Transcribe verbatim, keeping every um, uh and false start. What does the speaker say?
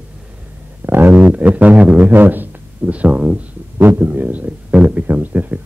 And if they haven't rehearsed the songs with the music, then it becomes difficult.